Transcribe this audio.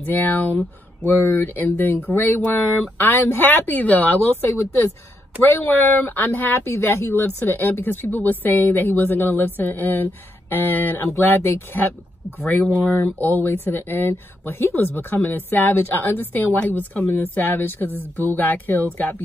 Downward. And then Grey Worm, I'm happy though. I will say with this, Grey Worm, I'm happy that he lived to the end, because people were saying that he wasn't going to live to the end, and I'm glad they kept Grey Worm all the way to the end. But he was becoming a savage. I understand why he was becoming a savage, because his boo got killed, got